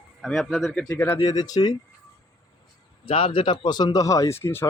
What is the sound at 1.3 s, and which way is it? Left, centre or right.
Speech, left.